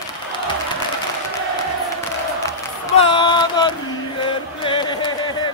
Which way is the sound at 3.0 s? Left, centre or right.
Centre.